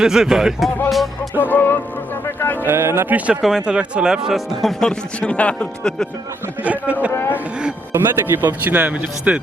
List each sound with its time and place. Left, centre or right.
0.0 s speech: centre
1.4 s speech: left
2.2 s music: left
2.6 s speech: right
3.4 s speech: centre
4.8 s speech: centre
6.6 s speech: centre
7.1 s speech: left
7.9 s speech: right